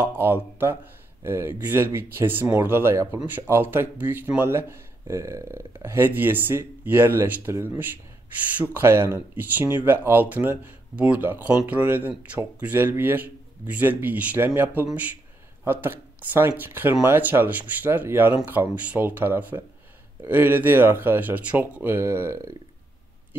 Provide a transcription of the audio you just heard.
Altta güzel bir kesim orada da yapılmış. Altta büyük ihtimalle hediyesi yerleştirilmiş. Şu kayanın içini ve altını burada kontrol edin. Çok güzel bir yer. Güzel bir işlem yapılmış. Hatta sanki kırmaya çalışmışlar. Yarım kalmış sol tarafı. Öyle değil arkadaşlar. Çok